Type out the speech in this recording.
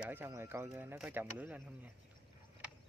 Gỡ xong rồi coi nó có chồng lưới lên không nha.